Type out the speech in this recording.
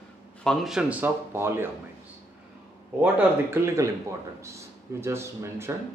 Functions of polyamines. What are the clinical importance? You just mentioned.